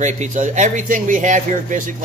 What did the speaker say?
Great pizza. Everything we have here is basically.